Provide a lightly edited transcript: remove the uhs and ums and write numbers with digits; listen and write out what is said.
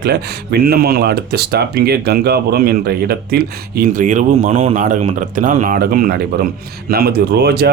விண்ணமங்கலம் அடுத்த ஸ்டாப்பிங்கே கங்காபுரம் என்ற இடத்தில் இன்று இரவு மனோ நாடக மன்றத்தினால் நாடகம் நடைபெறும். நமது ரோஜா.